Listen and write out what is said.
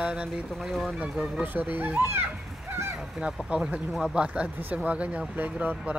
Nandito ngayon, nag-grocery. Pinapakawalan yung mga bata din sa mga ganyang playground para